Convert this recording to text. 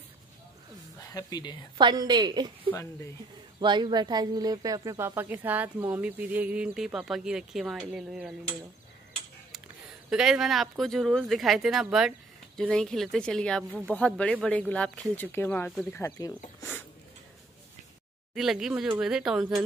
Happy day, fun day, fun day. वायु बैठा है झूले पे अपने पापा के साथ। मम्मी पी रही है ग्रीन टी, पापा की रखी है वहाँ, ले लो ये वाली ले लो। तो गाइस मैंने आपको जो रोज़ दिखाए थे ना बर्ड जो नहीं खिले थे, चलिए आप वो बहुत बड़े बड़े गुलाब खिल चुके हैं, मैं आपको दिखाती हूँ। लगी मुझे हो गए थे टॉन्सन।